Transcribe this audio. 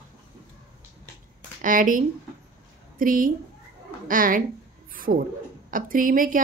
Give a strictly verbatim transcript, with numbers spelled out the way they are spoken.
Adding three and four. अब three में क्या?